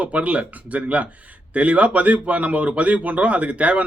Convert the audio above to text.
படல, சரிங்களா? தெளிவாக பதிவு நம்ம ஒரு பதிவு பண்ணுறோம், அதுக்கு தேவையான.